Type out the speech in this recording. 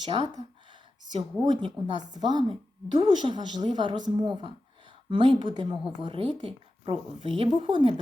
Дівчата, сьогодні у нас з вами дуже важлива розмова. Ми будемо говорити про вибухонебезпеку.